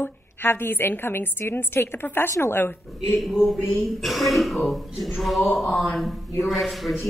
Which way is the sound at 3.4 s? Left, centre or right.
Centre.